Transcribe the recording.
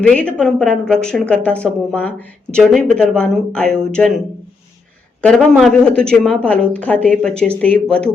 વેદ પરંપરાનું રક્ષણ કરતા સમૂહમાં જનોઈ બદલવાનું આયોજન કરવામાં આવ્યું હતું, જેમાં ભાલોદ ખાતે 25થી વધુ.